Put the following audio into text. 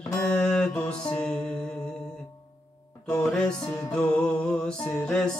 Re, do, si, do, re, si, do, si, re,